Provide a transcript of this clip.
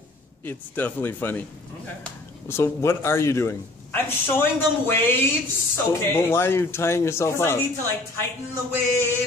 It's definitely funny. Okay. So what are you doing? I'm showing them waves, okay? But why are you tying yourself up? Because I need to like tighten the wave.